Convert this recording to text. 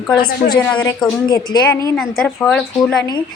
कळस पूजन वगैरे करून घेतले आणि नंतर फळ, फूल आणि.